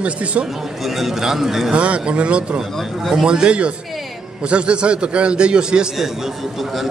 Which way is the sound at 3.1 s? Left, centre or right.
Centre.